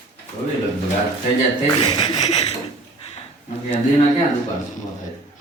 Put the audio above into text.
હવે લગભગ આ થઈ જાય, થઈ જાય. બાકી આ દીના ક્યાં દુકાન ન થાય.